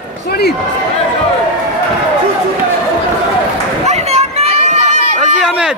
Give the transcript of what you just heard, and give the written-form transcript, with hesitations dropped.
Solide. Vas-y Ahmed.